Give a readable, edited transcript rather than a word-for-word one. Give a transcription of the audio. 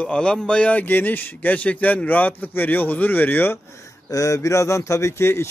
Alan bayağı geniş. Gerçekten rahatlık veriyor, huzur veriyor. Birazdan tabii ki.